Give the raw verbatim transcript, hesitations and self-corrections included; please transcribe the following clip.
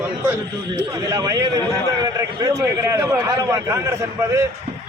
இதுல வயது முதிர்ந்தவர்கள் இன்றைக்கு பேச்சுக்கே கிடையாது. ஆலமா காங்கிரஸ் என்பது.